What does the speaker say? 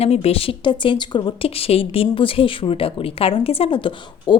আমি বেডশিটটা চেঞ্জ করব ঠিক সেই দিন বুঝেই শুরুটা করি। কারণ কি জানো তো, ও